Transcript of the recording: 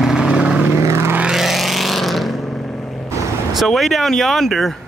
So way down yonder,